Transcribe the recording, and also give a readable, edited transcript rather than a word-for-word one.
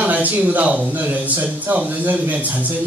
来进入到我们的人生，在我们人生里面产生。